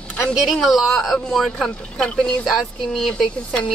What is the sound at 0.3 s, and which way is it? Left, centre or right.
Speech, centre.